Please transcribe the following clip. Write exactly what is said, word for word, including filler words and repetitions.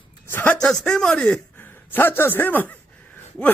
사자 세 마리. 사자 세 마리.